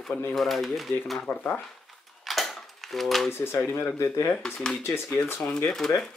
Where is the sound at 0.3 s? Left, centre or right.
Centre.